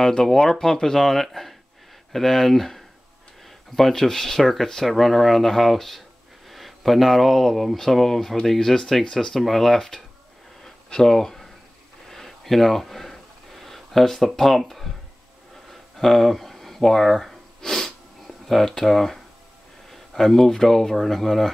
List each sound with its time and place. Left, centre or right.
0.0 s speech: centre
10.6 s a sound: centre
18.2 s speech: centre